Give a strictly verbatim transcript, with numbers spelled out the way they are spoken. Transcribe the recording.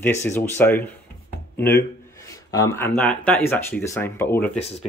This is also new, um, and that, that is actually the same, but all of this has been